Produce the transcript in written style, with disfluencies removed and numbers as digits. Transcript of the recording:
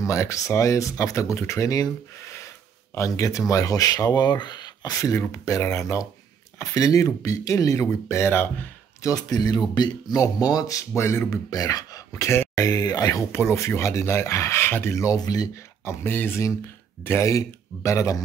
My exercise after going to training and getting my hot shower, I feel a little bit better right now. I feel a little bit better. Just a little bit, not much, but a little bit better. Okay. I hope all of you had a lovely, amazing day, better than